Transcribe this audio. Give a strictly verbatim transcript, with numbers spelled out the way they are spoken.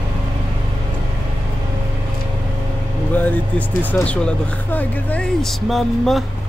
On va aller tester ça sur la Drag Race, maman.